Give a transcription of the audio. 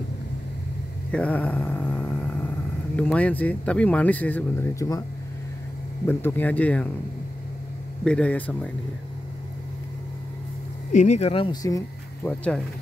Ya lumayan sih, tapi manis sih sebenarnya, cuma bentuknya aja yang beda ya sama ini ya. Ini karena musim cuaca ya.